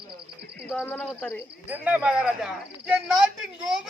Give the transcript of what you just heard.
இது என்ன மகாராஜா? என் நாட்டின் கோபுரம்.